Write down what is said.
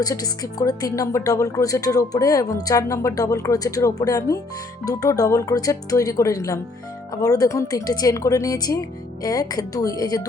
Crochet skip করে 3 নম্বর double ক্রোচেটের ওপরে এবং 4 নম্বর ডবল ক্রোচেটের ওপরে আমি দুটো ডবল ক্রোচেট তৈরি করে নিলাম। আবারও দেখুন 3টে চেন করে নিয়েছি, 1 2, এই যে।